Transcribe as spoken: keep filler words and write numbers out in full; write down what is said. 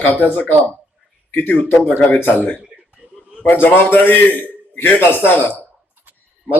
खात्याचं काम किती उत्तम प्रकारे चाललंय. पण जबाबदारी घेत असताना.